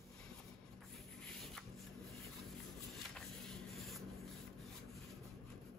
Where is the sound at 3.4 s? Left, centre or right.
Centre.